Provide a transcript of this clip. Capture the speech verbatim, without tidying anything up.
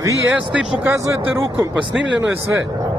Vi jeste i pokazujete rukom, pa snimljeno je sve.